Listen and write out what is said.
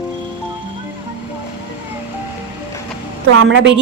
তো আমরা বেরিয়ে।